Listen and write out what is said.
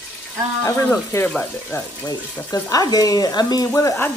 I really don't care about that, like, weight and stuff. Because I gain, I mean, what I